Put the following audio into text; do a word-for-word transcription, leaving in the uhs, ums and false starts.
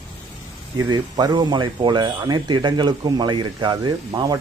இது பருவமழை போல அனைத்து இடங்களுக்கும் மழை இருக்காது. மாவட்ட.